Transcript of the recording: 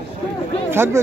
Чанд.